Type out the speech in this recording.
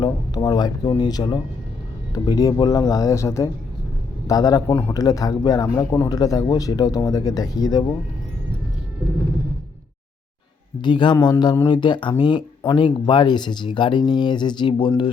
তোমার ওয়াইফকেও নিয়ে চলো। তো বেরিয়ে পড়লাম দাদাদের সাথে। দাদারা কোন হোটেলে থাকবে আর আমরা কোন হোটেলে থাকবো সেটাও তোমাদেরকে দেখিয়ে দেবো। দীঘা মন্দারমণিতে আমি অনেকবার এসেছি, গাড়ি নিয়ে এসেছি, বন্ধুদের।